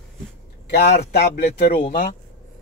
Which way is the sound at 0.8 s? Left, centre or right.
Left.